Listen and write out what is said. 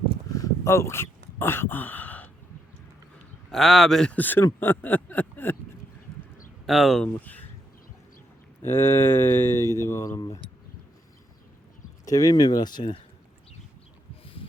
Al bakayım. Ah, ah. Aa, beni ısırma. Al oğlum bakayım. Ey gidi be oğlum be. Seveyim mi biraz seni?